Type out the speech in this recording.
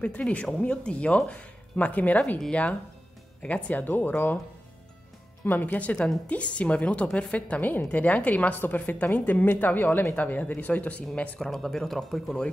Petri dish, oh mio Dio, ma che meraviglia! Ragazzi, adoro! Ma mi piace tantissimo, è venuto perfettamente ed è anche rimasto perfettamente metà viola e metà verde. Di solito si mescolano davvero troppo i colori.